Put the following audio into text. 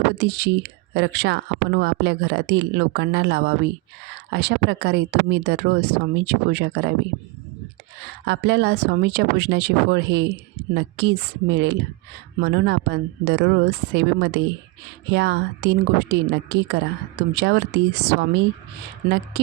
अगरबत्तीची रक्षा आपण व आपल्या घरातील लोकांना लावावी. अशा प्रकारे तुम्ही दररोज स्वामींची पूजा करावी. आपल्याला स्वामीच्या पूजनाचे फळ हे नक्कीच मिळेल. म्हणून आपण दररोज सेवेमध्ये ह्या तीन गोष्टी नक्की करा. तुमच्यावरती स्वामी नक्की.